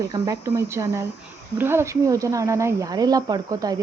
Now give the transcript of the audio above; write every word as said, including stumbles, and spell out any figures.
Welcome back to my channel. Gruhalakshmi Yojana ಹಣನ ಯಾರೆಲ್ಲ ಪಡ್ಕೋತಾ ಇದ್ದೀರಾ?